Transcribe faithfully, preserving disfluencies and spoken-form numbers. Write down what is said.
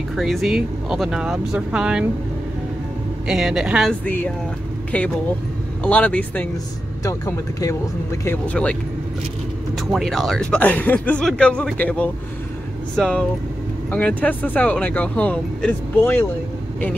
Crazy. All the knobs are fine. And it has the uh, cable. A lot of these things don't come with the cables, and the cables are like twenty dollars, but this one comes with a cable. So I'm gonna test this out when I go home. It is boiling in